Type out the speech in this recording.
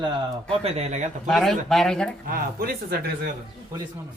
कॉप्या द्यायला गेला. बारावी ना? हा, पोलिसाचा ड्रेस घालून, पोलीस म्हणून.